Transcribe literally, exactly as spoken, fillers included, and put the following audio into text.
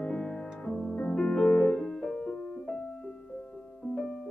(no speech)